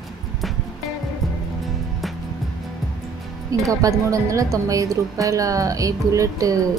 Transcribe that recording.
ఇంకా 1395 రూపాయల ఈ బుల్లెట్.